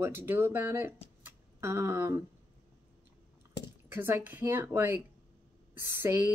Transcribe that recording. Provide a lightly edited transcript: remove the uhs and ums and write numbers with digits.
What to do about it. Because I can't like say